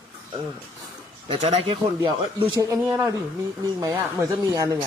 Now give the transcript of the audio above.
เออ แต่จะได้แค่คนเดียวเอ้ยดูเช็คอันนี้หน่อยดิ มีอีกไหมอ่ะ เหมือนจะมีอันหนึ่งอะ